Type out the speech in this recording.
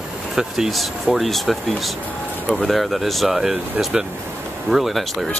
50s, 40s, 50s over there that has been really nicely restored.